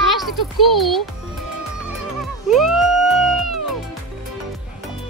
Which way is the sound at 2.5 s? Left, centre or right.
Centre.